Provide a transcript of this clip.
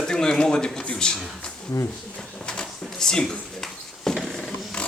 Ініціативної молоді Путивльщини. СІМП.